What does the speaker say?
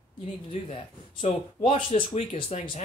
You need to do that. So watch this week as things happen.